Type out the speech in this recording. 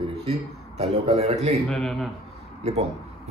Περιοχή. Τα λέω καλά, Ηρακλή; Ναι. Λοιπόν,